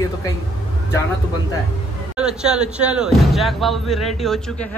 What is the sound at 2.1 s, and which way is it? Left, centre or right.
Speech, centre.